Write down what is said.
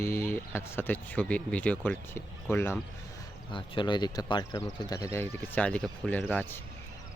একসাথে ছবি ভিডিও করলাম। আর চলো এদিকটা পার্কের মতো দেখা যায়, এদিকে চারিদিকে ফুলের গাছ।